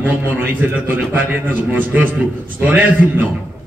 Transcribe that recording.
Μόνο ήθελε να τον πάρει ένας γνωστός του στο Ρέθυμνο.